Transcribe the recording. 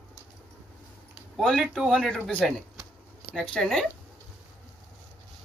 Only 200 rupees అండి. Next అండి.